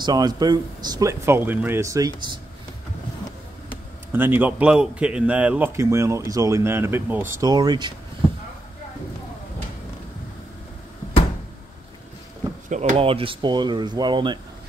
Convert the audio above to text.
Size boot, split folding rear seats, and then you've got blow up kit in there, locking wheel nut is all in there, and a bit more storage. It's got the larger spoiler as well on it.